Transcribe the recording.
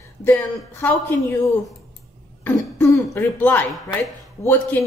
Then how can you reply, right? What can